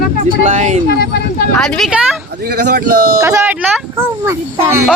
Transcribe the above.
Zip line. Advika. Advika, कसं वाटलं? कसं वाटलं? खूप मस्त.